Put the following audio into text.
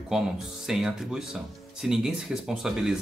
Commons sem atribuição. Se ninguém se responsabilizar